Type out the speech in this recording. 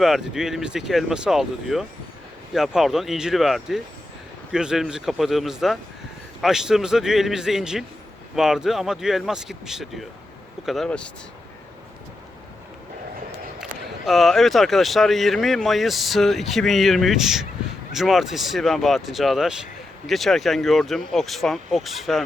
Verdi diyor. Elimizdeki elması aldı diyor. Ya pardon, İncil'i verdi. Gözlerimizi kapadığımızda, açtığımızda diyor elimizde İncil vardı ama diyor elmas gitmişti diyor. Bu kadar basit. Evet arkadaşlar, 20 Mayıs 2023 Cumartesi, ben Bahattin Çağdaş. Geçerken gördüm Oxfam.